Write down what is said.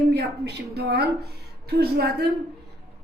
Yapmışım doğal. Tuzladım.